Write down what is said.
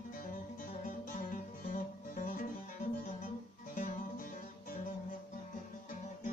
(no speech)